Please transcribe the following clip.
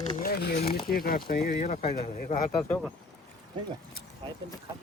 मिठी काय याला काय झालं? एका हातात हो का नाही का?